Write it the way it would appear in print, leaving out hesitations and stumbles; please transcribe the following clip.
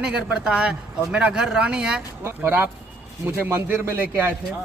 घर पड़ता है और मेरा घर रानी है। और आप मुझे मंदिर में लेके आए थे।